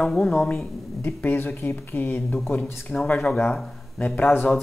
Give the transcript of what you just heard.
Algum nome de peso aqui do Corinthians que não vai jogar, né? Para as odds.